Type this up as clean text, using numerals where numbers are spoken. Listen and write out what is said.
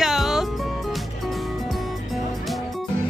Go.